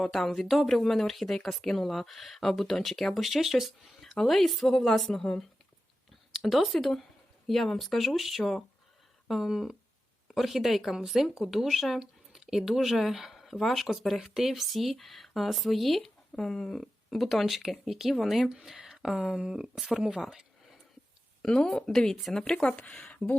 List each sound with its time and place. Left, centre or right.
0.0 s speech: centre
6.3 s speech: centre
21.4 s speech: centre; by 23.4 s left